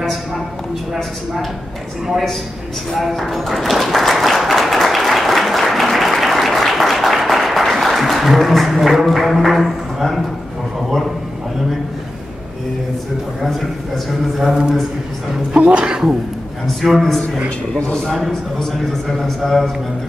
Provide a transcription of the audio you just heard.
Gracias, Marco. Muchas gracias, Iván. Señores, felicidades. Y bueno, sin mayor preámbulo, Iván, por favor, acompáñame. Se otorgarán certificaciones de álbumes que justamente canciones que a 2 años de ser lanzadas durante